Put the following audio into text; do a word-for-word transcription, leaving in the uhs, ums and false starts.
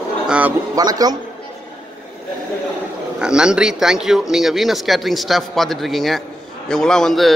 வணக்கம், நன்றி, thank you. நீங்கள் Venus catering staff பார்த்துட்ருக்கீங்க. இவங்களாம் வந்து.